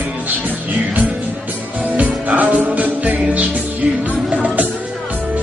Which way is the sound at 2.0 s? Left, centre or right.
Right.